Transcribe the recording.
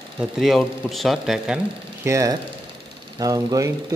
The three outputs are taken here. Now I am going to